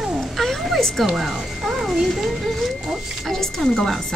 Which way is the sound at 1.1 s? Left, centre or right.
Centre.